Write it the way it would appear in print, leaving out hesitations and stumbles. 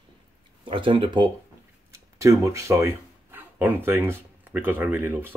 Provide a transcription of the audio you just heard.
I tend to put too much soy on things because I really love soy.